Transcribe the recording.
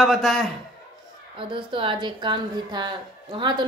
बताएं। और दोस्तों आज एक काम भी था वहाँ तो।